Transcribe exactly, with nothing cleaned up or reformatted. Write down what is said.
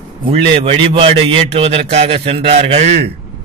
உள்ளே வழிபாடு இயற்றுவதற்காக சென்றார்கள்.